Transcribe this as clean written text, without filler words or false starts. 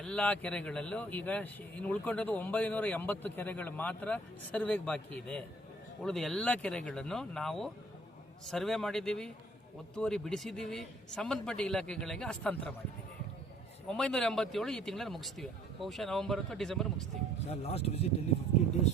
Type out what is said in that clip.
ಎಲ್ಲ ಕೆರೆಗಳಲ್ಲೂ ಈಗ ಇನ್ನು ಉಳ್ಕೊಂಡಿರೋದು 980 ಕೆರೆಗಳು ಮಾತ್ರ ಸರ್ವೆಗೆ ಬಾಕಿ ಇದೆ. ಉಳಿದ ಎಲ್ಲ ಕೆರೆಗಳನ್ನು ನಾವು ಸರ್ವೆ ಮಾಡಿದ್ದೀವಿ, ಒತ್ತುವರಿ ಬಿಡಿಸಿದ್ದೀವಿ, ಸಂಬಂಧಪಟ್ಟ ಇಲಾಖೆಗಳಿಗೆ ಹಸ್ತಾಂತರ ಮಾಡಿದ್ದೀವಿ. 987 ಈ ತಿಂಗಳಲ್ಲಿ ಮುಗಿಸ್ತೀವಿ. ಬಹುಶಃ ನವೆಂಬರ್ ಅಥವಾ ಡಿಸೆಂಬರ್ ಮುಗಿಸ್ತೀವಿ. Sir, last ವಿಸಿಟಲ್ಲಿ 15 days.